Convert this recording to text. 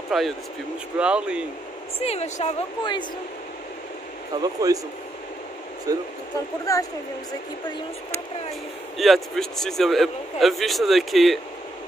Praia, eu disse para irmos para ali. Sim, mas estava coisa. Estava coisa. Sério? Tu concordaste, nós vimos aqui para irmos para a praia. E yeah, tipo, este sítio, a vista daqui.